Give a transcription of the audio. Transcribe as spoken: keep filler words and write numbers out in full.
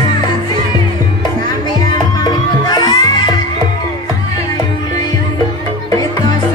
Sami.